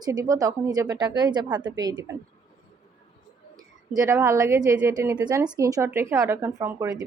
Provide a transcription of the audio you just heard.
দিব, তখন হিজাবের টাকা হিজাব হাতে পেয়ে দিবেন। যেটা ভালো লাগে, যে যেটা নিতে চান স্ক্রিনশট রেখে অর্ডার কনফার্ম করে দিবেন।